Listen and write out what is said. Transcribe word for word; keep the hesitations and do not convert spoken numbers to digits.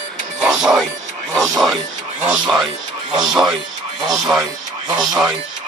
Vazaj, vazaj, vazaj, vazaj, vazaj, vazaj.